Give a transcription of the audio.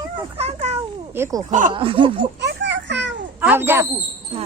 એકો ખાવા. જા.